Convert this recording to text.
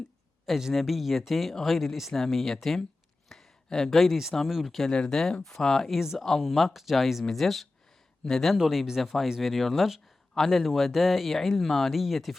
Ecnebiyyeti gayril İslamiyeti. Gayri İslami ülkelerde faiz almak caiz midir? Neden dolayı bize faiz veriyorlar? Alel vedai'il maliyeti.